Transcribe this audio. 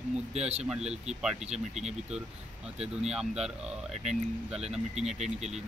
मुद्दे अशे मांडलेले की पार्टीच्या मिटिंगे भितर ते दोन्ही आमदार एटेंड जाले ना, मिटींग एटेंड केली ना.